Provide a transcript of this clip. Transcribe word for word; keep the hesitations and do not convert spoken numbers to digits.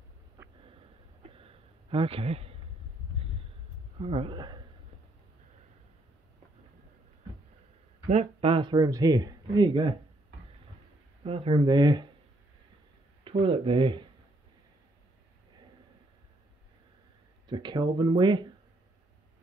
Okay. Alright. No, bathroom's here. There you go. Bathroom there. Toilet there. It's a Kelvinware.